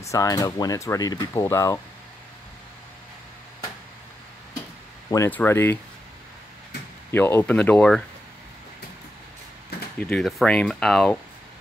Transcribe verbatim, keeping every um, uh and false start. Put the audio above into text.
Sign of when it's ready to be pulled out. When it's ready, you'll open the door, you do the frame out.